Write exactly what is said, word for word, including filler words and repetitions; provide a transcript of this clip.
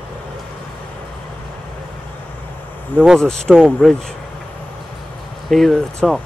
There was a stone bridge here at the top.